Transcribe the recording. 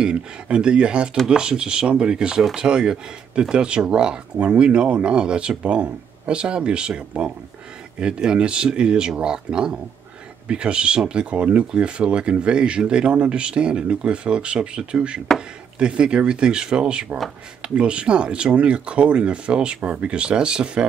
And that you have to listen to somebody because they'll tell you that that's a rock, when we know now that's a bone. That's obviously a bone. It is a rock now because of something called nucleophilic invasion. They don't understand it, nucleophilic substitution. They think everything's feldspar. Well, it's not. It's only a coating of feldspar because that's the